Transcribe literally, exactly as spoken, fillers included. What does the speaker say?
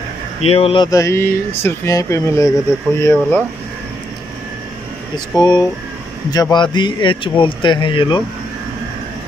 ये वाला दही सिर्फ यहीं पे मिलेगा। देखो ये वाला, इसको जबादी एच बोलते हैं ये लोग।